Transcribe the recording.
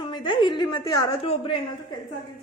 ಇದೆ ಇಲ್ಲಿ. ಮತ್ತೆ ಯಾರಾದ್ರೂ ಒಬ್ರು ಏನಾದ್ರು ಕೆಲಸ.